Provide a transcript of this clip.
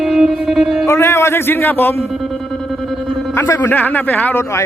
รถแห่ว่าจังสินครับผม หันไปพุ่นนะ หันหน้าไปหารถอ้อย